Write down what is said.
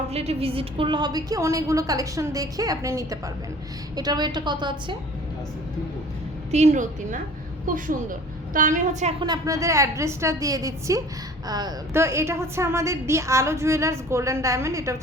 আউটলেটে ভিজিট করলে হবে কি, অনেকগুলো কালেকশন দেখে আপনি নিতে পারবেন। এটার ওয়েটটা কত আছে? 3 রতি না? খুব সুন্দর। তো আমি হচ্ছে এখন আপনাদের অ্যাড্রেসটা দিয়ে দিচ্ছি। তো এটা হচ্ছে আমাদের দি আলো jewellers golden diamond. এটা।